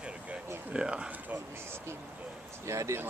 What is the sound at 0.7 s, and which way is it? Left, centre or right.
Speech, centre.